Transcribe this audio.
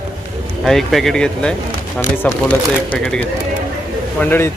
हा एक पॅकेट घेतला आहे आणि सफोलाचं एक पॅकेट घेतलं. मंडळी.